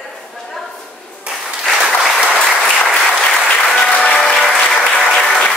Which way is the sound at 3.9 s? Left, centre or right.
Left.